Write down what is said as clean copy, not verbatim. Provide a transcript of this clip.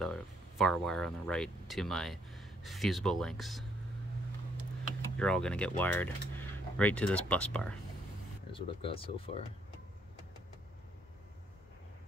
The far wire on the right to my fusible links. You're all gonna get wired right to this bus bar. Here's what I've got so far.